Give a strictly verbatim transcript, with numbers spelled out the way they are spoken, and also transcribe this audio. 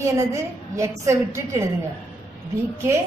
என்னது? எக்ஸை விட்டுட்டு எழுதுங்க. பிகே.